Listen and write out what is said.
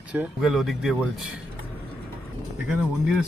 Google ওদিক দিয়ে বলছে। এখানে মন্দিরের।